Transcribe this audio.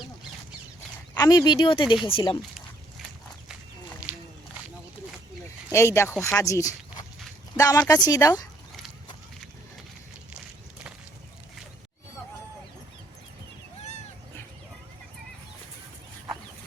আমি ভিডিওতে দেখেছিলাম। এই দেখো হাজির। দাও আমার কাছেই দাও।